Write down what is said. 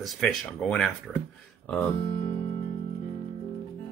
This fish, I'm going after it.